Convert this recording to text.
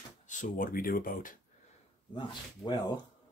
So what do we do about that? Well,